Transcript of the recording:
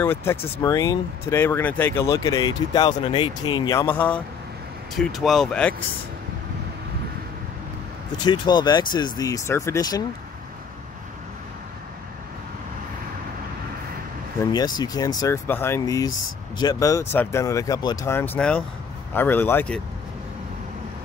With Texas Marine. Today we're going to take a look at a 2018 Yamaha 212X. The 212X is the Surf Edition. And yes, you can surf behind these jet boats. I've done it a couple of times now. I really like it.